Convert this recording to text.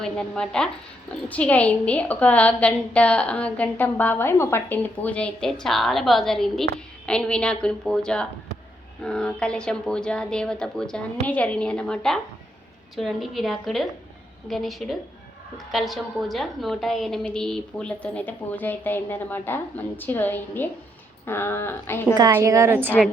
అనమాట. మంచిగా అయింది. ఒక గంట గంట బాబా ఏమో పట్టింది పూజ అయితే. చాలా బాగా జరిగింది. అండ్ వినాయకుని పూజ, కలశం పూజ, దేవత పూజ అన్నీ జరిగినాయి అన్నమాట. చూడండి, వినాయకుడు, గణేశుడు, కలశం పూజ 108 పూలతోనైతే పూజ అయితే అయిందనమాట. మంచిగా అయింది. ఇంకా అయ్యగారు వచ్చినట్టు.